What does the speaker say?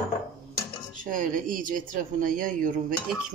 Şöyle iyice etrafına yayıyorum ve ekmeği.